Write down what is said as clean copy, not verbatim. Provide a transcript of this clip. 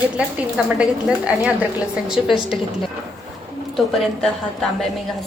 घेतल्यात, 3 टमाटे घेतलेत आणि अद्रक लसूणची पेस्ट घेतली. तोपर्यंत हा तांब्या मी घास.